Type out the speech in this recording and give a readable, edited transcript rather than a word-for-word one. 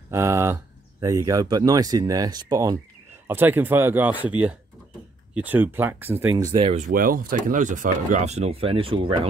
There you go. But nice in there, spot on. I've taken photographs of your two plaques and things there as well. I've taken loads of photographs in all fairness all round.